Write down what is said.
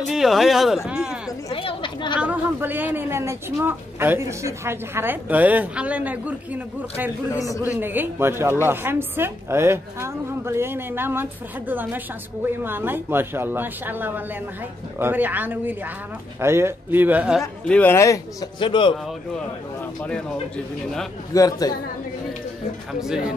Liyo, haye, hadal. Waxaan u hambalyaynaynaa Najmo Cabdirashiid Xaaji Xareed. Waxaan leenahay gurkiina guur khayr, gurigiina guri nagay. Maasha Allah. Xamse. Aan u hambalyaynaynaa maanta farxadooda meeshaan iskugu imaanay. Maasha Allah. Maasha Allah baan leenahay, gabar iyo caano, wiil iyo caano. Haye, Liiban, haye, soo dhawow. Hambalyana waa ujeedinaynaa. Gartay. Xamse iyo.